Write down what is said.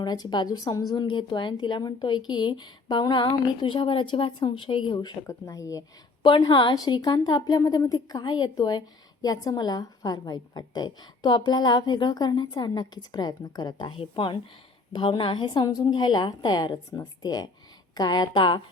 भावनाची बाजू समजून घेतो आहे आणि तिला म्हणतोय की भावना, मी तुझ्यावर अजिबात संशय घेऊ शकत नाही आहे, पण हा श्रीकांत आपल्यामध्ये मध्ये काय येतोय याचं मला फार वाईट वाटतंय. तो आपल्याला वेगळं करण्याचा नक्कीच प्रयत्न करत आहे, पण भावना हे समजून घ्यायला तयारच नसते आहे. काय आता?